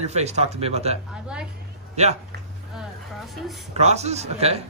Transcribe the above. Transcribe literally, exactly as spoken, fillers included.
Your face, talk to me about that. Eye black? Yeah. Uh, crosses? Crosses? Okay.